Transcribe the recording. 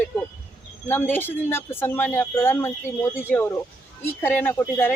ನಮ್ಮ ದೇಶದಿಂದ ಸನ್ಮಾನ್ಯ ಪ್ರಧಾನಮಂತ್ರಿ ಮೋದಿಜಿ ಅವರು ಈ ಕರೆಯನ್ನು ಕೊಟ್ಟಿದ್ದಾರೆ.